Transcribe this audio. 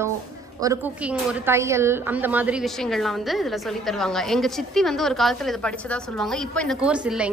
ஒரு குக்கிங், ஒரு தையல், அந்த மாதிரி விஷயங்கள்லாம் வந்து இதில் சொல்லி தருவாங்க. எங்கள் சித்தி வந்து ஒரு காலத்தில் இதை படிச்சதா சொல்லுவாங்க. இப்போ இந்த கோர்ஸ் இல்லை.